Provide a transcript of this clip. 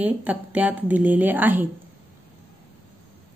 तक्त्यात दिलेले आहेत.